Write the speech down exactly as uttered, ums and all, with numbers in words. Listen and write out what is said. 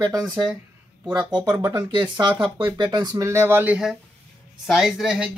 Pattern है, पूरा copper button के साथ आपको ये पैटर्न्स मिलने वाली है। साइज रहेगी।